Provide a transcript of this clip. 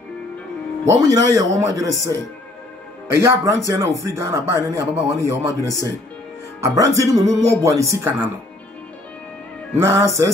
Wɔn nyinaa yɛ wɔn adwene sɛ ɛyɛ aberanteɛ no a ofiri Ghana baeɛ no ne ababaawa no yɛ wɔn adwene sɛ aberanteɛ no mu mmoaboa ne sika n'ano na sɛ.